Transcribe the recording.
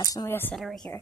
So I'm gonna set it right here.